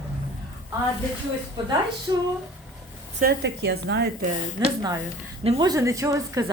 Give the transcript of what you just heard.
А для чогось подальшого це таке, знаєте, не знаю, не можу нічого сказати.